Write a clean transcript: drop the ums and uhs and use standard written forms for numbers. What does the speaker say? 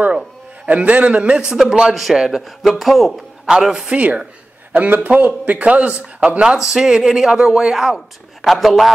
World. And then in the midst of the bloodshed, the Pope, out of fear, and the Pope, because of not seeing any other way out, at the last